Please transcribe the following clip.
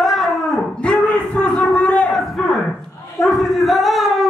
Ntiwisuzugure. Asifiwe. Usijidharau.